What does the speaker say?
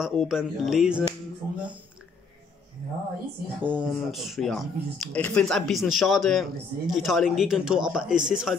Oben lesen. Und ja, ich finde es ein bisschen schade, Italien Gegentor, aber es ist halt.